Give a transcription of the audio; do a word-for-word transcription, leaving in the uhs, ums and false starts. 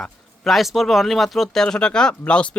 Price পড়বে only মাত্র তেরোশো টাকা, ব্লাউজ।